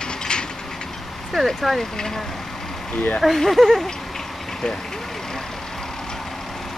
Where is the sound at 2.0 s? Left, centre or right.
Centre.